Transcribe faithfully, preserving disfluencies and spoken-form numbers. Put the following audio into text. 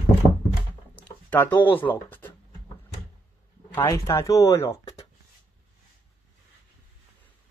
The door's locked. Why is the door locked?